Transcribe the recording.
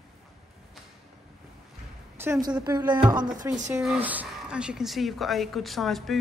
In terms of the boot layout on the 3 Series, as you can see, you've got a good sized boot.